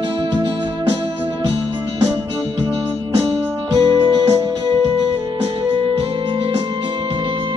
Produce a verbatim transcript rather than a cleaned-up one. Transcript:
(no speech)